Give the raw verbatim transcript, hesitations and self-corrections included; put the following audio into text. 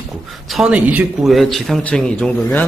천에 이십구에 지상층이 이 정도면.